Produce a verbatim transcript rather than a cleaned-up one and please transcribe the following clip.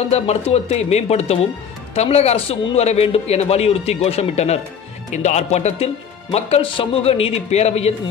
மருத்துவத்தை மேம்படுத்தவும் தமிழக அரசு முன்வர வேண்டும் என வலியுறுத்தி கோஷமிட்டனர். இந்த ஆர்ப்பாட்டத்தில் மக்கள் சமூக நீதி பேரவையின்.